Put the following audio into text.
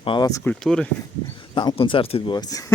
Палац культури. Там концерт відбувається.